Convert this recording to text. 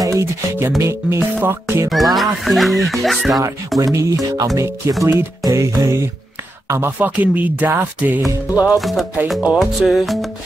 You make me fucking laugh, eh? Start with me, I'll make you bleed, hey, hey. I'm a fucking wee dafty. Love with a pint or two.